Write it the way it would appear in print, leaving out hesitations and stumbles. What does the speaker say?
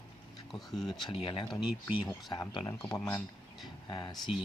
ก็คือเฉลี่ยแล้วตอนนี้ปี 63 ตอนนั้นก็ประมาณ